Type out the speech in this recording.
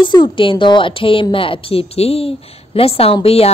ဇူးတင်သောအထိမ်းအမှတ်အဖြစ်ဖြင့် လက်ဆောင်ပေးရာ။